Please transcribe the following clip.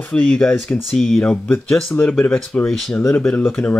Hopefully you guys can see, you know, with just a little bit of exploration, a little bit of looking around,